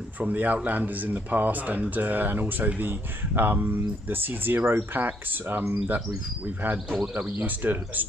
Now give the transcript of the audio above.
From the Outlanders in the past, and also the CZero packs that we've had, or that we used to